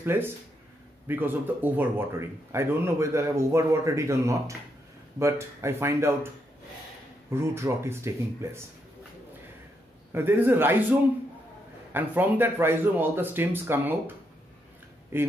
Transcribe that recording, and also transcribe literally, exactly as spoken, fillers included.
Place because of the overwatering. I don't know whether I have overwatered it or not, but I find out root rot is taking place. Now there is a rhizome, and from that rhizome all the stems come out. In